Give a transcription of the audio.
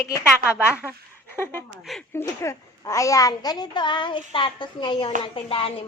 Kita ka ba? Hindi ko. Ayan, ganito ang status ngayon ng tindahan ni